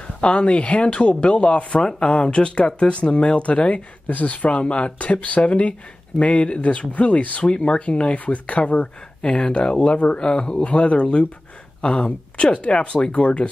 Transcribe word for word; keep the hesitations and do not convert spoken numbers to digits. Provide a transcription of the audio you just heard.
On the hand tool build-off front, um, just got this in the mail today. This is from uh, Tip seventy. Made this really sweet marking knife with cover and uh, lever, uh, leather loop. Um, just absolutely gorgeous.